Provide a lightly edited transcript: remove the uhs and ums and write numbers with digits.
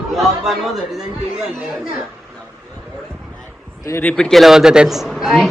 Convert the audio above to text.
तुम्ही रिपीट केलं बोलतो तेच.